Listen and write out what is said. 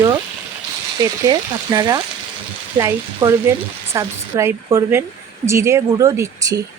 পেতে আপনারা লাইক করবেন, সাবস্ক্রাইব করবেন। জিরে গুঁড়ো দিচ্ছি।